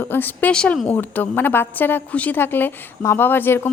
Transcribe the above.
Special মুহূর্ত, মানে বাচ্চারা খুশি থাকলে মা বাবার যেরকম।